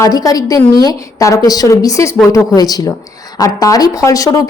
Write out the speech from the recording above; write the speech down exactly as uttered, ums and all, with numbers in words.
আধিকারিকদের নিয়ে তারকেশ্বরে বিশেষ বৈঠক হয়েছিল, আর তারই ফলস্বরূপ।